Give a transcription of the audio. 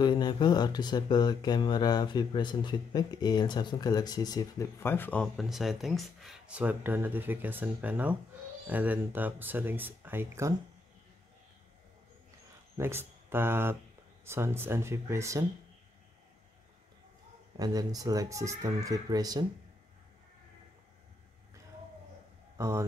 To enable or disable camera vibration feedback in Samsung Galaxy Z Flip 5, open settings, swipe the notification panel, and then tap settings icon. Next, tap sounds and vibration, and then select system vibration. On